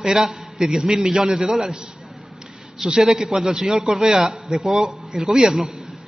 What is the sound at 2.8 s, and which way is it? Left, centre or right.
A man's voice, centre.